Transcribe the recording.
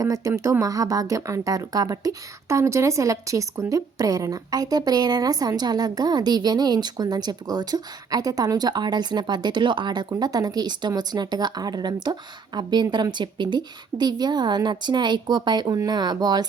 ఐకమత్యంతో మహాభాగ్యం అంటారు కాబట్టి తనుజనే సెలెక్ట్ చేసుకుంది ప్రేరణ. అయితే ప్రేరణ సంచాలక్గా దివ్యని ఎంచుకుందని చెప్పుకోవచ్చు. అయితే తనుజ ఆడాల్సిన పద్ధతిలో ఆడకుండా తనకి ఇష్టం వచ్చినట్టుగా ఆడడంతో అభ్యంతరం చెప్పింది. దివ్య నచ్చిన ఎక్కువ పై ఉన్న బాల్స్.